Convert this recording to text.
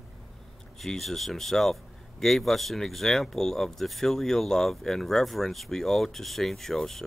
Jesus himself gave us an example of the filial love and reverence we owe to Saint Joseph.